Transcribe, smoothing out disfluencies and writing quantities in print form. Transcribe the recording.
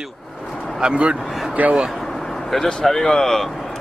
I'm good. क्या हुआ? We're just having a